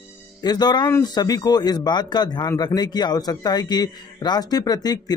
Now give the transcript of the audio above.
इस दौरान सभी को इस बात का ध्यान रखने की आवश्यकता है कि राष्ट्रीय प्रतीक।